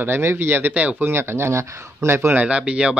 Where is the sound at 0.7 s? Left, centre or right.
Right.